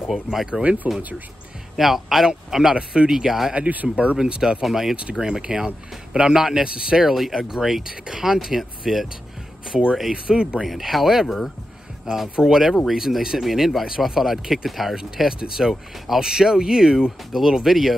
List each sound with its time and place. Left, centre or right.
0.0 s speech: centre
1.8 s speech: centre
3.5 s speech: right
4.2 s speech: centre
10.1 s speech: centre
10.6 s speech: centre
11.2 s speech: centre
12.1 s speech: centre